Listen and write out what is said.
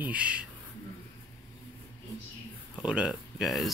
Yeesh. Hold up, guys.